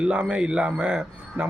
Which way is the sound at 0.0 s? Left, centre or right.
Right.